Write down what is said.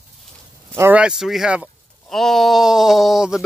All right, so we have all the